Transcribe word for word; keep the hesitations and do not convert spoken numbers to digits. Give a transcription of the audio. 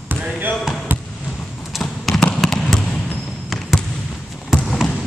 Ready, go.